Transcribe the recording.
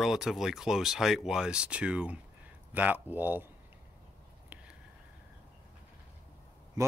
Relatively close height-wise to that wall.